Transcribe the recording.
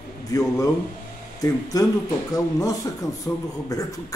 Violão, tentando tocar a nossa canção do Roberto.